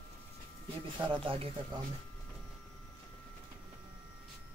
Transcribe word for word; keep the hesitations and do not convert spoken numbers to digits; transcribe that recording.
ये भी सारा धागे का काम है।